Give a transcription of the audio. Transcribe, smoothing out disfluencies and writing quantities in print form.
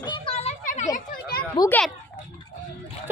বুকের।